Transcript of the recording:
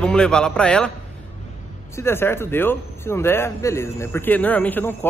Vamos levar lá pra ela. Se der certo, deu. Se não der, beleza, né? Porque normalmente eu não cobro.